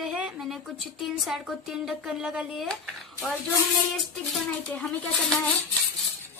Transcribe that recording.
हैं। मैंने कुछ तीन साइड को तीन ढक्कन लगा लिए और जो हमने ये स्टिक बनाई थी, हमें क्या करना है?